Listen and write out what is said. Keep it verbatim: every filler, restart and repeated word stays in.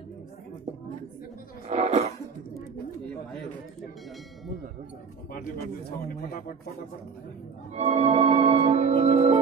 बाँड्दै बाँड्दै छ भने फटाफट फटाफट।